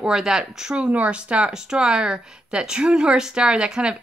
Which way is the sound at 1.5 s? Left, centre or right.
Centre.